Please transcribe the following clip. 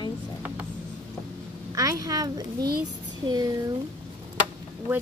I have these two, which